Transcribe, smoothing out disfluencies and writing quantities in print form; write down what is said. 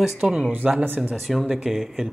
Esto nos da la sensación de que el